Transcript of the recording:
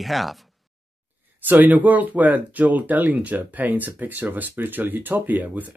Have. So in a world where Joel Dellinger paints a picture of a spiritual utopia with